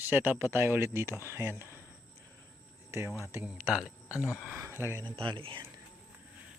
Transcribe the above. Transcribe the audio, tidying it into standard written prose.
Set up pa tayo ulit dito. Ayan. Ito yung ating tali. Ano, lagay ng tali. Ayan.